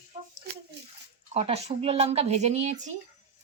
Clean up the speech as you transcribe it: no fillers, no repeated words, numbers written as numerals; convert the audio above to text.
কটা শুকনো লঙ্কা ভেজে নিয়েছি।